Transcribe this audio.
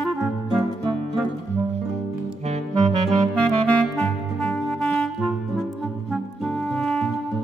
(no speech)